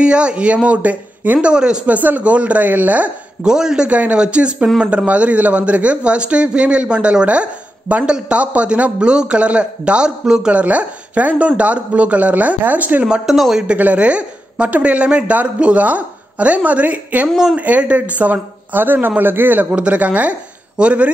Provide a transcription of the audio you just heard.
ஃப்ரீயாக எமௌண்ட்டு இந்த ஒரு ஸ்பெஷல் கோல்டு ரயிலில் கோல்டு காயினை வச்சு ஸ்பின் பண்ணுற மாதிரி இதில் வந்திருக்கு. ஃபர்ஸ்ட்டு ஃபீமேல் பண்டலோட பண்டல் டாப் பார்த்தீங்கன்னா ப்ளூ கலரில், டார்க் ப்ளூ கலரில், ஃபேண்டும் டார்க் ப்ளூ கலரில், ஹேர் ஸ்டைல் மட்டும்தான் ஒயிட் கலரு, மற்றபடி எல்லாமே டார்க் ப்ளூ தான். அதே மாதிரி M1887 அது நம்மளுக்கு இதில் கொடுத்துருக்காங்க. ஒரு வெரி